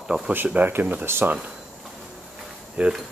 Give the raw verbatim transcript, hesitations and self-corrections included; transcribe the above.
I'll push it back into the sun. It